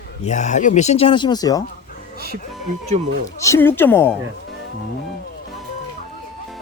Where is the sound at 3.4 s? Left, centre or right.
Centre.